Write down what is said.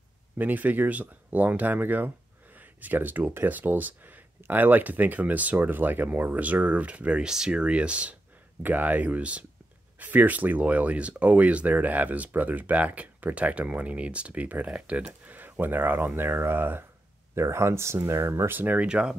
minifigures a long time ago. He's got his dual pistols. I like to think of him as sort of like a more reserved, very serious guy who's fiercely loyal. He's always there to have his brother's back, protect him when he needs to be protected, when they're out on their hunts and their mercenary job.